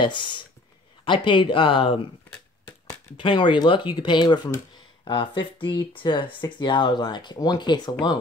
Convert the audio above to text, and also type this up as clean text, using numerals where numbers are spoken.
This, I paid, depending on where you look, you could pay anywhere from $50 to $60 on that one case alone.